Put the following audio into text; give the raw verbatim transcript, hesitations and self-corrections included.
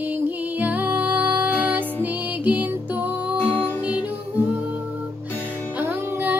Hiyas ni gintong niluhob ang.